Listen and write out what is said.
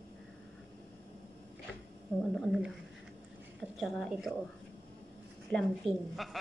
Kung ano-ano lang. At saka ito oh, lampin.